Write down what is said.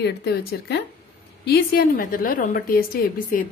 எடுத்து வச்சிருக்கேன். ஈஸியான மெத்தடில் ரொம்ப டேஸ்டியாக எப்படி செய்யுது.